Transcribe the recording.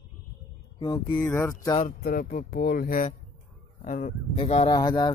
क्योंकि इधर चार तरफ पोल है और 11,000।